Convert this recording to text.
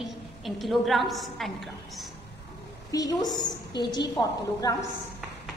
In kilograms and grams. We use kg for kilograms.